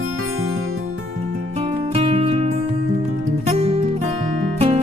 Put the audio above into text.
(no speech)